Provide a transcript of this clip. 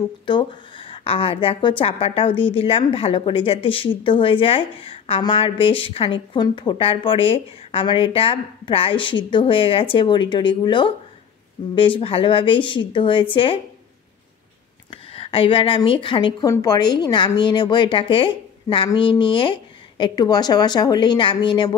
শুক্তো। আর দেখো চাপাটাও দিয়ে দিলাম ভালো করে যাতে সিদ্ধ হয়ে যায়। আমার বেশ খানিকক্ষণ ফোটার পরে আমার এটা প্রায় সিদ্ধ হয়ে গেছে, বড়ি টড়িগুলো বেশ ভালোভাবেই সিদ্ধ হয়েছে। এবার আমি খানিকক্ষণ পরেই নামিয়ে নেব এটাকে। নামিয়ে নিয়ে একটু বসা বসা হলেই নামিয়ে নেব।